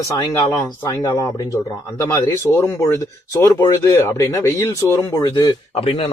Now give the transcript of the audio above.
சாயங்காலம் சாயங்காலம் அப்படின்னு சொல்றோம். அந்த மாதிரி சோறும் பொழுது, சோறு பொழுது அப்படின்னா வெயில் சோறும் பொழுது அப்படின்னு.